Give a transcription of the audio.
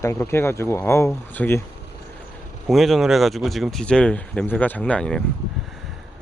일단 그렇게 해가지고 아우 저기 공회전을 해가지고 지금 디젤 냄새가 장난 아니네요.